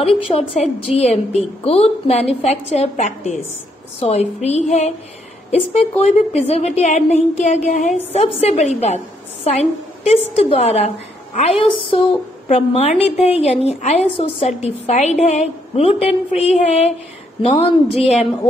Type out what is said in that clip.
Auric shots है GMP, good manufacture practice, soy free है, इसमें कोई भी प्रिजर्वेटिव ऐड नहीं किया गया है। सबसे बड़ी बात, साइंटिस्ट द्वारा ISO प्रमाणित है, यानी ISO certified है, ग्लूटेन फ्री है, नॉन GMO।